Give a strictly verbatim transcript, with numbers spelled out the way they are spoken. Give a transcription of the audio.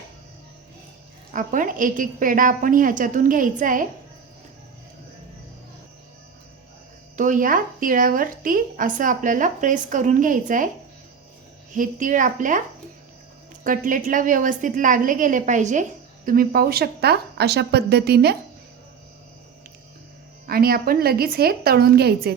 आपण एक एक पेढा आपण ह्याच्यातून घ्यायचा आहे. तो या तिळावरती असं आपल्याला प्रेस करून घ्यायचा आहे. हे तीळ आपल्या कटलेटला व्यवस्थित लागले गेले पाहिजे. तुम्ही पाहू शकता अशा पद्धतीने. आणि आपण लगेच हे तळून घ्यायचे.